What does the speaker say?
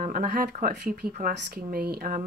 And I had quite a few people asking me